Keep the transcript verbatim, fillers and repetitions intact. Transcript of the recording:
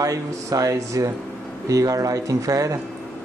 Size legal writing pad.